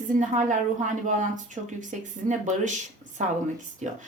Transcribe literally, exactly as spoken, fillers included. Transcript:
Sizinle hala ruhani bağlantısı çok yüksek. Sizinle barış sağlamak istiyor.